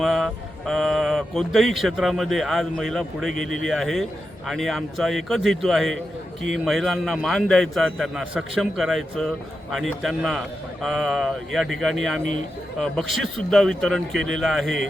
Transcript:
किंवा कोणत्याही क्षेत्रामध्ये आज महिला पुढे गेलेली आहे. आणि आमचा एकच हेतू आहे की महिलांना मान द्यायचा, त्यांना सक्षम करायचं आणि त्यांना या ठिकाणी आम्ही बक्षीससुद्धा वितरण केलेलं आहे.